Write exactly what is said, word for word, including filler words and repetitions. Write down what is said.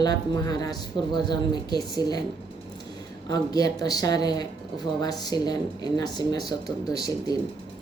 প্রহ্লাদ মহারাজ পূর্বজন্মে কে ছিলেন? অজ্ঞাতসারে উপবাস ছিলেন এই নরসিংহ চতুর্দশীর দিন।